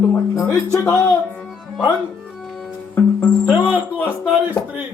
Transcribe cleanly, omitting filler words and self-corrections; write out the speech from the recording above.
म्हटलं. निश्चितच, पण केवळ तू असणारी स्त्री.